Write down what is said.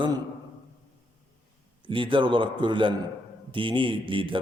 Lider olarak görülen, dini lider.